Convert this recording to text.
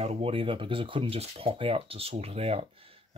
Or whatever, because I couldn't just pop out to sort it out.